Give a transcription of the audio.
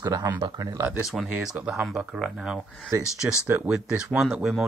Got a humbucker in it, like this one here's got the humbucker right now. It's just that with this one that we're